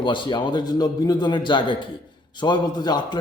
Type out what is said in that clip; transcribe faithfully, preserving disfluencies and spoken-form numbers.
বাসী, আমাদের জন্য বিনোদনের জায়গা কি? সবাই বলতো যে।